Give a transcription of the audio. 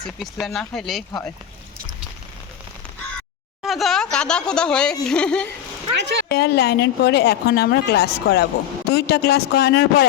পিছলা না খাইলেই হয়। কাদা কোদা হয়ে গেছে। লাইনের পরে এখন আমরা ক্লাস করাবো। দুইটা ক্লাস করানোর পর।